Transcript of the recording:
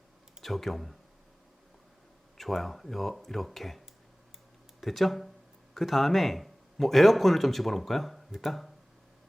적용. 좋아요. 이렇게 됐죠? 그 다음에 뭐 에어컨을 좀 집어넣어 볼까요? 여기다.